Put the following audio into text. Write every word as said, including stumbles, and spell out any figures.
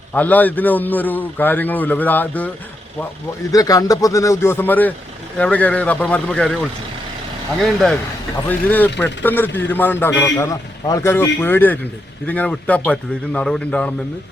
അല്ല, ഇതിനൊന്നും ഒരു കാര്യങ്ങളുമില്ല. ഇവർ ഇത് വ- വ- ഇതിനെ കണ്ടപ്പോൾ തന്നെ ഉദ്യോഗസ്ഥന്മാർ എവിടെ കയറി, റബ്ബർ മരത്തുമ്പോൾ കയറി ഒളിച്ചു. അങ്ങനെ ഉണ്ടായത്. അപ്പൊ ഇതിന് പെട്ടെന്നൊരു തീരുമാനം ഉണ്ടാക്കണം. കാരണം ആൾക്കാർക്ക് പേടിയായിട്ടുണ്ട്. ഇതിങ്ങനെ വിട്ടാൽ പറ്റില്ല, ഇത് നടപടി ഉണ്ടാകണമെന്ന്.